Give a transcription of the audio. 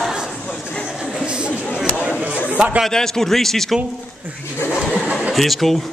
That guy there is called Reese, he's cool. He is cool.